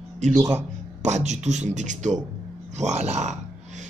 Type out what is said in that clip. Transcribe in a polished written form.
Il n'aura pas du tout son disque d'or. Voilà.